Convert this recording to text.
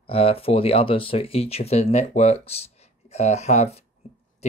for the others. So each of the networks have